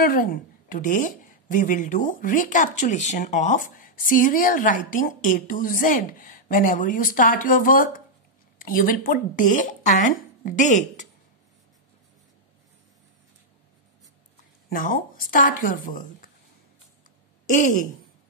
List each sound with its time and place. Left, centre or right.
0.0 s a woman's voice: left
14.7 s a woman's voice: left
17.5 s a woman's voice: left